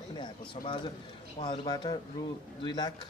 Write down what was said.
पनि आएको छ। अब आज उहाँहरूबाट रु 2 लाख।